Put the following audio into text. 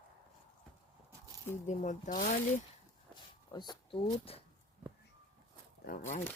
Йдемо далі. Ось тут. Давай.